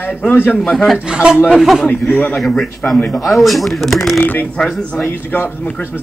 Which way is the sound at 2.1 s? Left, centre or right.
Left.